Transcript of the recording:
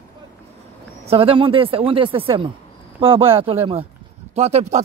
Să vedem unde este semnul. Bă, băiatule, mă. Toate.